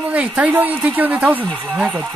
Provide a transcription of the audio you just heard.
のね、大量に敵をね、倒すんですよね、こうやって。